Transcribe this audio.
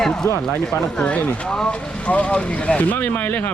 สุดยอดหลาย นี่ปลาน้ำโขงเลยนี่ ขึ้นมาใหม่ๆ เลยครับ